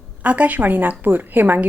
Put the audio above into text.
Akashvani Nagpur, Hemangi.